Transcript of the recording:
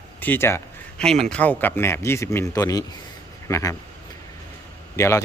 ที่จะให้มันเข้ากับแหนบ 20 มิลตัวนี้ นะครับ เดี๋ยวเรา